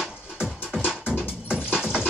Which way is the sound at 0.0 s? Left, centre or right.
Centre.